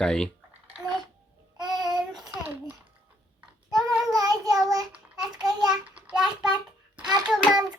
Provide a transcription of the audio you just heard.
Kaj. To mam. Ja spać, a tu mam.